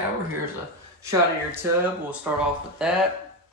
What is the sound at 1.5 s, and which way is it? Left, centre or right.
Speech, centre.